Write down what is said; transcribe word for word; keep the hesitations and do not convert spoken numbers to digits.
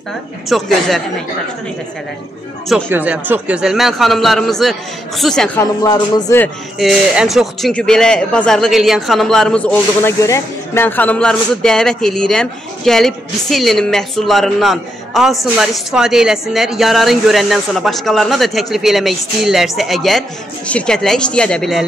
Çox gözəl. Əməkdaşlıq eləsələr. Çox gözəl, çox gözəl. Mən xanımlarımızı, xüsusən xanımlarımızı, e, ən çox çünki belə bazarlıq eləyən xanımlarımız olduğuna görə mən xanımlarımızı dəvət eləyirəm. Gəlib Bisellinin məhsullarından alsınlar, istifadə eləsinlər, yararın görəndən sonra başqalarına da təklif eləmək istəyirlərsə əgər, şirkətlə işləyə də bilərlər.